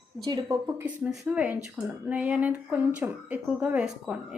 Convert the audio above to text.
జీడిపప్పు కిస్మిస్ని వేయించుకుందాం. నెయ్యి అనేది కొంచెం ఎక్కువగా వేసుకోండి.